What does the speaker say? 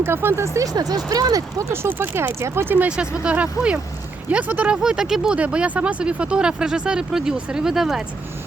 Фантастична, це ж пряник поки що в пакеті, а потім ми зараз фотографуємо. Як фотографую, так і буде, бо я сама собі фотограф, режисер і продюсер, і видавець.